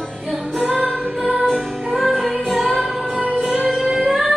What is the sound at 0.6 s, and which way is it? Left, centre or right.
Music, right.